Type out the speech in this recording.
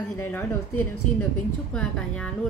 Thì lời nói đầu tiên em xin được kính chúc cả nhà luôn.